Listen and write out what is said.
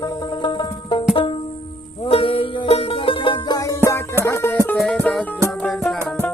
ওরে ওই দেখা যায় আকাশেতে রজবের চাঁদ।